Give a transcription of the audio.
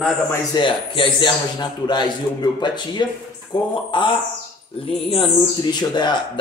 Nada mais é que as ervas naturais e homeopatia com a linha Nutrition da